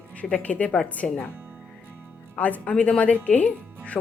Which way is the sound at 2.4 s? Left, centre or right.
Left.